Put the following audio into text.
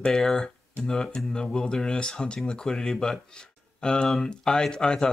Bear in the wilderness hunting liquidity. But I thought